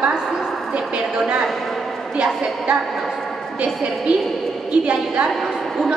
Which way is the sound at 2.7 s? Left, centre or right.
Centre.